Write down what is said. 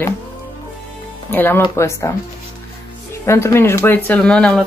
El am luat pe ăsta. Și pentru mine și băiețelul meu ne-am luat.